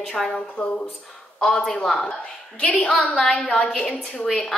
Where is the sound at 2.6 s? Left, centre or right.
Left.